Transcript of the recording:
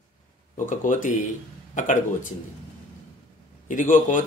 ఒక కోతి అక్కడకు వచ్చింది. ఇదిగో కోతి.